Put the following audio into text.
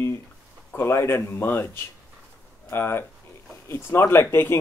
Collide and merge. It's not like taking